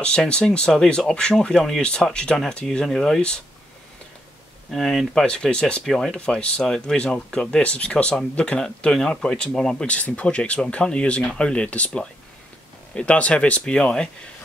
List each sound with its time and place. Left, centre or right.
0.0 s speech: centre
4.6 s speech: centre
5.2 s speech: centre
9.8 s speech: left